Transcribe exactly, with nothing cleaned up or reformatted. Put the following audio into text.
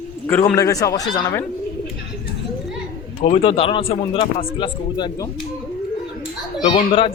কীরকম লেগেছে অবশ্যই জানাবেন। কবুতর দারুণ আছে বন্ধুরা, ফার্স্ট ক্লাস কবুতর একদম। তো বন্ধুরা।